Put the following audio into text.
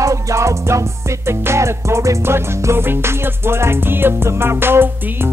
All y'all don't fit the category. Much glory is what I give to my roadies.